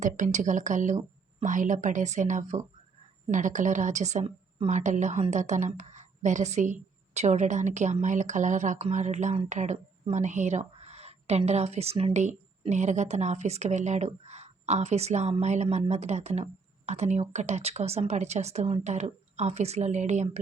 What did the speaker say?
తెప్పించగల కళ్ళు, మాయలో పడేసే నవ్వు, నడకలో రాజసం, మాటల్లో హుందాతనం, వెరసి చూడడానికి అమ్మాయిల కలల రాకుమారుడిలా ఉంటాడు మన hero. Tender office నుండి నేరుగా తన ఆఫీస్కి వెళ్ళాడు. ఆఫీస్లో అమ్మాయిల మన్మథుడు అతను. అతని ఒక్క టచ్ కోసం పడిచేస్తూ ఉంటారు ఆఫీస్లో లేడీ.